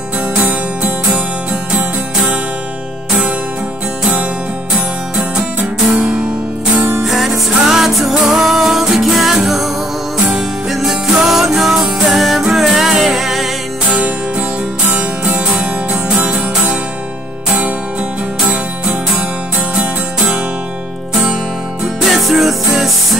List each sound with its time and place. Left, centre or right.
0.5 s music: right
1.5 s music: centre
5.9 s music: right
7.1 s music: centre
15.0 s music: right
18.5 s music: right
22.0 s music: centre